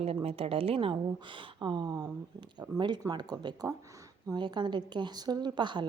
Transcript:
ಮೆಥಡಲ್ಲಿ ನಾವು ಮೆಲ್ಟ್ ಮಾಡ್ಕೋಬೇಕು. ಯಾಕಂದರೆ ಇದಕ್ಕೆ ಸ್ವಲ್ಪ.